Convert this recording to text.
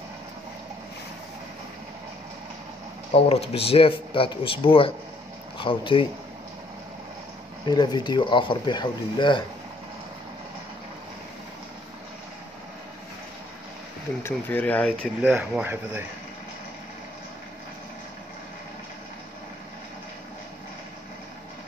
طورت بزاف بعد أسبوع خوتي. إلى فيديو آخر بحول الله، دمتم في رعاية الله وحفظه.